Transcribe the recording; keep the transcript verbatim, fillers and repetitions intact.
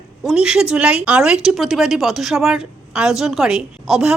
উনিশে জুলাই আরও একটি প্রতিবাদী পথসভার আয়োজন করে অভয়া।